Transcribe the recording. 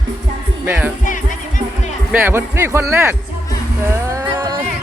แม่เพิ่นนี่คนแรก เออ